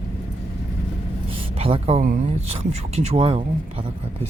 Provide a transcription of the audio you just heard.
바닷가 오면 참 좋긴 좋아요. 바닷가 옆에.